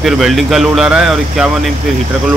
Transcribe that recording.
Welding का load आ रहा है और 51 एम्पियर हीटर का लोड।